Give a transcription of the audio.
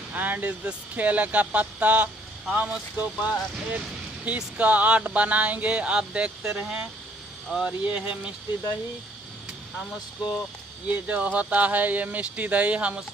And is this केले का पत्ता, हम उसके ऊपर एक फिश का आर्ट बनाएंगे, आप देखते रहें। और ये है मिष्टी दही, हम उसको ये जो होता है ये मिष्टी दही, हम।